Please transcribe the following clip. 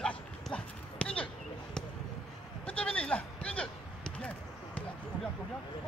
Là, là, une, deux. Peut venir, là, une, deux. Bien. Là, oriente, oriente.